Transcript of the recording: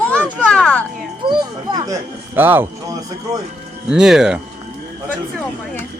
Бомба! Архітектор. Ау, Що, вона з ікрою? Ні. А що?